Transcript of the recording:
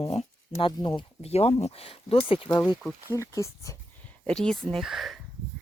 На дно в яму досить велику кількість різних.